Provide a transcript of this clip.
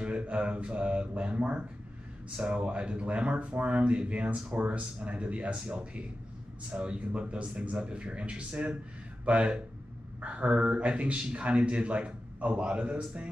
Of Landmark. So I did the Landmark Forum, the advanced course, and I did the SELP. So you can look those things up if you're interested. But I think she kind of did like a lot of those things.